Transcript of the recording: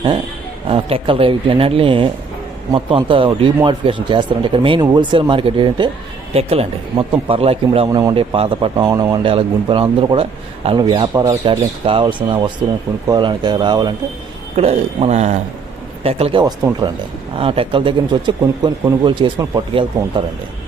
టెక్కలు వీటిని మొత్తం అంతా డీమోడిఫికేషన్ చేస్తారండి. ఇక్కడ main wholesale market ఏంటంటే టెక్కలండి. మొత్తం పర్లాకిమిడి అవనివ్వండి, పాతపట్నం అవనివ్వండి, అలా గుంపలు అందరూ కూడా అలా వ్యాపారాలు కార్యాలకు కావాల్సిన వస్తువులను కొనుక్కోవాలని రావాలంటే ఇక్కడ మన టెక్కలకే వస్తూ ఉంటారండి. ఆ టెక్కల దగ్గర నుంచి వచ్చి కొనుగోలు చేసుకొని పట్టుకెళ్తూ ఉంటారండి.